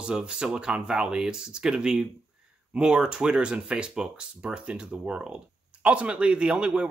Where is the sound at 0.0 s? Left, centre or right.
Right.